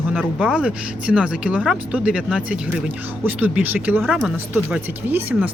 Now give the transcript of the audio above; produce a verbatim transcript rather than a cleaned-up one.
Нарубали. Ціна за кілограм сто дев'ятнадцять гривень. Ось тут більше кілограма на сто двадцять вісім, на